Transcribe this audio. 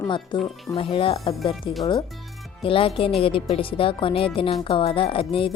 ಮತ್ತು ಮಹಿಳಾ ಅಭ್ಯರ್ಥಿಗಳು ಇಲಾಖೆ ನಿಗದಿಪಡಿಸಿದ ಕೊನೆಯ ದಿನಾಂಕವಾದ 15.